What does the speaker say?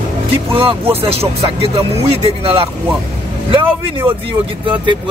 Ki pran gwosè chòk sa, ki gentan mouri depi nan lakou an. Lè yo vini, yo di yo gentan te pran.